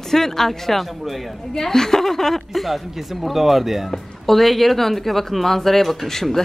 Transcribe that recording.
Bütün akşam. Akşam buraya geldim. Gel. Bir saatim kesin burada vardı yani. Odaya geri döndük ve bakın manzaraya bakın şimdi.